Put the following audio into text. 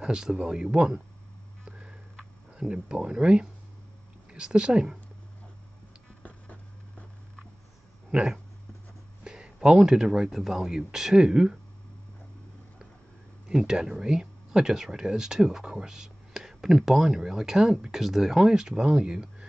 Has the value 1. And in binary, it's the same. Now, if I wanted to write the value 2 in denary, I just write it as 2, of course. But in binary, I can't, because the highest value